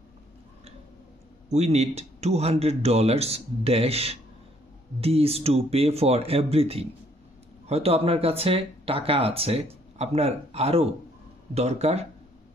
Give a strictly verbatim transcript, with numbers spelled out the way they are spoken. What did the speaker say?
We need two hundred dollars dash this to pay for everything. হয়তো আপনার কাছে টাকা আছে, আপনার আরও দরকার।